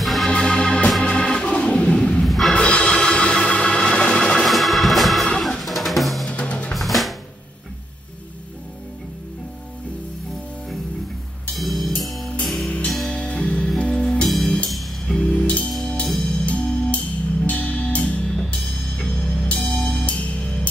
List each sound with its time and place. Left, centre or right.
0.0 s organ: centre
0.3 s organ: centre
2.2 s music: centre
2.5 s music: centre
4.5 s organ: centre
5.4 s drum: centre
6.2 s music: centre
6.7 s drum: centre
11.5 s music: centre; by 15.7 s left
16.1 s music: centre